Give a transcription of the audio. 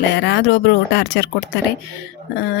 ಯಾರಾದರೂ ಒಬ್ಬರು ಟಾರ್ಚರ್ ಕೊಡ್ತಾರೆ.